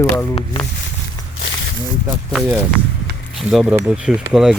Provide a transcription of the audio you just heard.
Ludzi. No i tak to jest. Dobra, bo ci już kolega.